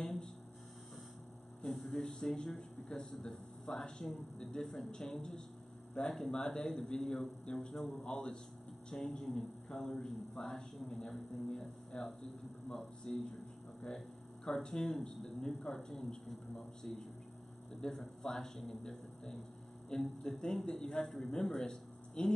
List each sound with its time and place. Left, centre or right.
0.0 s hum: centre
1.7 s a man's voice: centre
12.7 s a man's voice: centre
14.4 s a man's voice: centre
17.7 s a man's voice: centre